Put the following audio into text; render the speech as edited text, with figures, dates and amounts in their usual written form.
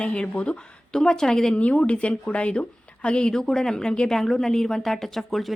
ಹೇಳ್ಬೋದು. ತುಂಬ ಚೆನ್ನಾಗಿದೆ, ನ್ಯೂ ಡಿಸೈನ್ ಕೂಡ ಇದು. ಹಾಗೆ ಇದು ಕೂಡ ನಮಗೆ ಬ್ಯಾಂಗ್ಳೂರ್ನಲ್ಲಿ ಇರುವಂಥ touch of gold.